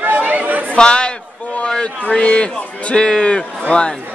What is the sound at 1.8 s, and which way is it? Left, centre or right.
A man's voice, left.